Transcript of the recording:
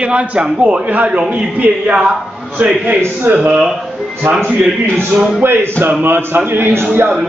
刚刚讲过，因为它容易变压，所以可以适合长距离运输。为什么长距离运输要能？